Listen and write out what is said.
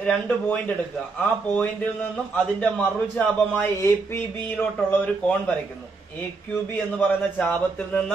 രണ്ട് പോയിന്റ് എടുക്കുക. ആ പോയിന്റിൽ നിന്നും അതിന്റെ മറുചാപമായ APBയിലോട്ടുള്ള ഒരു കോൺ വരയ്ക്കുന്നു. AQB എന്ന് പറയുന്ന ചാപത്തിൽ നിന്ന്.